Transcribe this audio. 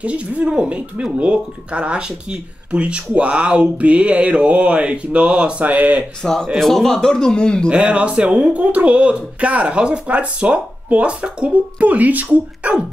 Que a gente vive num momento meio louco, que o cara acha que político A ou B é herói, que nossa, é o salvador do mundo, né? É, nossa, é um contra o outro. Cara, House of Cards só mostra como o político é um